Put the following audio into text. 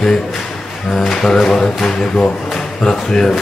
Ta lewa ręka u niego pracuje.